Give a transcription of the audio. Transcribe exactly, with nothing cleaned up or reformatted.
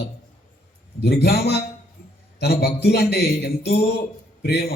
దుర్గామ తన భక్తులంటే ఎంతో ప్రేమ.